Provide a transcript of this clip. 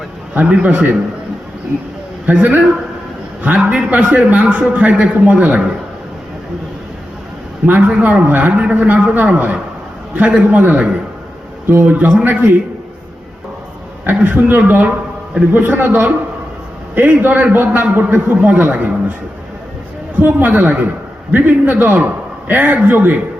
হাড্ডির পাশে খাইছে না? হাড্ডির পাশের মাংস খাইতে খুব মজা লাগে, মাংস নরম হয়, হাড্ডির পাশে মাংস নরম হয়, খাইতে খুব মজা লাগে। তো যখন নাকি একটা সুন্দর দল, একটা গোছানো দল, এই দলের বদনাম করতে খুব মজা লাগে মানুষের, খুব মজা লাগে। বিভিন্ন দল একযোগে।